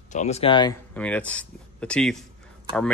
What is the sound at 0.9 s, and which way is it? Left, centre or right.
Speech, centre.